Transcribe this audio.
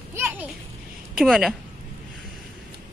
Lihat nih. Gimana?